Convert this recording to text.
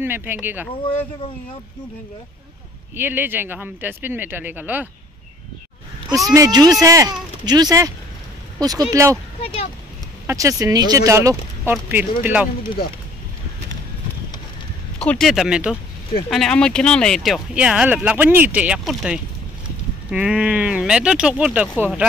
में फेंकेगा। वो ऐसे करो, यहाँ क्यों फेंक रहा है? ये ले जाएगा, हम डस्टबिन में डालेगा, लो। उसमें जूस है, जूस है, उसको पिलाओ। अच्छा से नीचे डालो और पिलाओ। ཁོ་སྤྲད་ད་མེ་ཏོག་ཨ་ནི་ཨ་མ་ཁྱེད་རང་ལ་ཡི་སྤྲད། ཡ་ཧ་ལབ་ལག་པ་གཉིས་སྤྲད་ཡག་པོ་ད། མེ་ཏོག་གྲོགས་པོ་ད་ཁོ་ར།